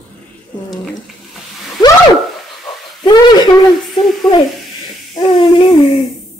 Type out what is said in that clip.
Whoa! The water runs so quick. Oh no.